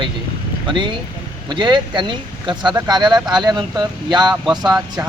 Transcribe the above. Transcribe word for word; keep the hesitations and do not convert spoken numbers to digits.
पाहिजे. आणि म्हणजे त्यांनी क- साधं कार्यालयात आल्यानंतर या बसा, चहा.